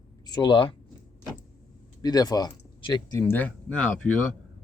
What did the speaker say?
Sola bir defa çektiğimde ne yapıyor?